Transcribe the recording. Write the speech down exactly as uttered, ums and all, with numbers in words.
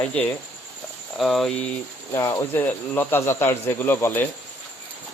সাইডে ওই ওই যে লতা জাতার যেগুলো বলে।